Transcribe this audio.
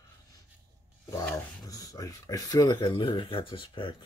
Wow. I feel like I literally got this pack.